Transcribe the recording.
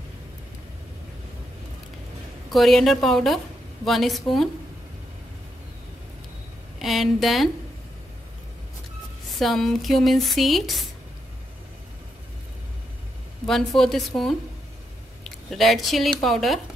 Coriander powder 1 spoon, and then some cumin seeds 1/4 spoon, red chili powder.